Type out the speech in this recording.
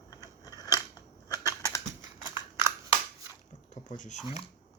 딱 덮어주시면.